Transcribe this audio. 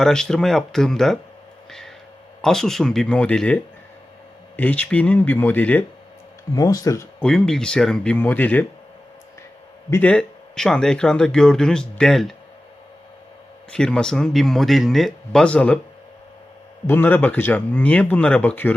Araştırma yaptığımda Asus'un bir modeli, HP'nin bir modeli, Monster oyun bilgisayarın bir modeli, bir de şu anda ekranda gördüğünüz Dell firmasının bir modelini baz alıp bunlara bakacağım. Niye bunlara bakıyorum?